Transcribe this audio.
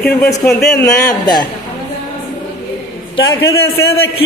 Aqui não vou esconder nada. Tá acontecendo aqui.